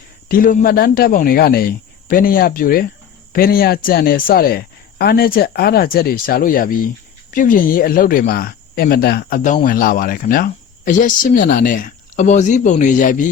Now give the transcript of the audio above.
ဒီလိုမှတ်တမ်းဓာတ်ပုံတွေကနေဘယ်နေရာပြိုတယ်ဘယ်နေရာကျန်တယ်စတဲ့အားနည်းချက်အားသာချက်တွေရှာလို့ရပြီးပြုပြင်ရေးအလုပ်တွေမှာအင်မတန်အသုံးဝင်လာပါတယ်ခင်ဗျာ။အရပ်ရှစ်မျက်နှာနဲ့အပေါ်စီးပုံတွေရိုက်ပြီး။